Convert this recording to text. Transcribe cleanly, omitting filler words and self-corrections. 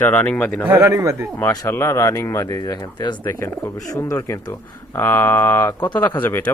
এটা রানিং মাদি না? হ্যাঁ, রানিং মাদি। মাশাআল্লাহ, রানিং মাদি। দেখেন তেজ দেখেন, খুবই সুন্দর কিন্তু। কত দেখা যাবে এটা?